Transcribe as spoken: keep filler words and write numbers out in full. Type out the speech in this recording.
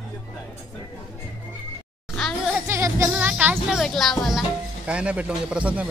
आम्ही वरच्या घरात गेलो ना, काहीच नाही भेटलं आम्हाला. काय नाही भेटलं म्हणजे प्रसाद नाही.